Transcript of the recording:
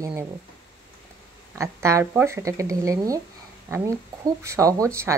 নেব। আর তারপর সেটাকে ঢেলে নিয়ে আমি খুব সহজ।